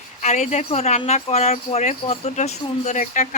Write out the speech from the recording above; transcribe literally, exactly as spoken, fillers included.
আর এই দেখো রান্না করার পরে কতটা সুন্দর একটা।